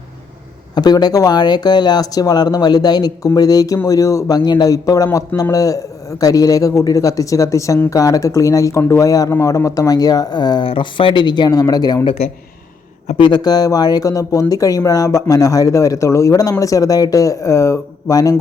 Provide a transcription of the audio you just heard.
അപ്പോൾ ഇവിടെയൊക്കെ വാഴയൊക്കെ ലാസ്റ്റ് വളർന്ന് വലുതായി നിൽക്കുമ്പോഴത്തേക്കും ഒരു ഭംഗിയുണ്ടാവും. ഇപ്പോൾ ഇവിടെ മൊത്തം നമ്മൾ കരിയിലേക്ക് കൂട്ടിയിട്ട് കത്തിച്ച് കത്തിച്ച് അങ്ങ് കാടൊക്കെ ക്ലീനാക്കി കൊണ്ടുപോയ കാരണം അവിടെ മൊത്തം ഭയങ്കര റഫായിട്ടിരിക്കുകയാണ് നമ്മുടെ ഗ്രൗണ്ടൊക്കെ. അപ്പോൾ ഇതൊക്കെ വാഴയൊക്കെ ഒന്ന് പൊന്തി കഴിയുമ്പോഴാണ് ആ മനോഹാരിത വരത്തുള്ളൂ. ഇവിടെ നമ്മൾ ചെറുതായിട്ട് വനം.